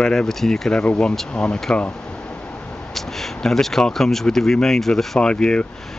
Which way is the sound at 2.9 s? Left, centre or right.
Centre.